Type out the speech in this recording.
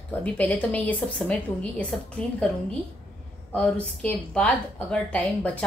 तो अभी पहले तो मैं ये सब समेटूंगी, ये सब क्लीन करूंगी और उसके बाद अगर टाइम बचा।